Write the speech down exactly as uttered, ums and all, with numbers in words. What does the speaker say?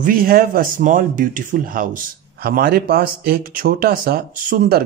We have a small beautiful house. हमारे पास एक छोटा सा सुंदर।